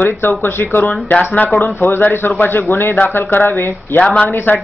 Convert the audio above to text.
त्वरित चौकशी करून शासनाकडून फौजदारी स्वरूपाचे गुन्हे दाखल करावे या मागणीसाठी.